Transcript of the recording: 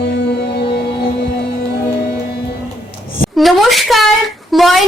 নমস্কাৰ, মই।